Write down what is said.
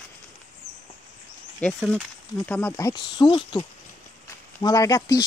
Essa não tá madura. Ai, que susto! Uma lagartixa.